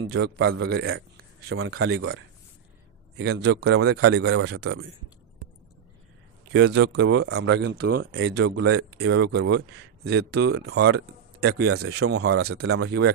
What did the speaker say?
যোগ 5 ভাগের 1 সমান খালি ঘর। এখানে যোগ করে আমাদের খালি ঘরে বসাতে হবে। কীভাবে যোগ করব আমরা? কিন্তু এই যোগগুলো এভাবে করব, যেহেতু হর একই আছে, সম হর আছে, তাহলে আমরা কী করবো?